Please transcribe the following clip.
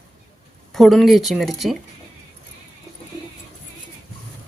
फोडून घ्यायची मिरची.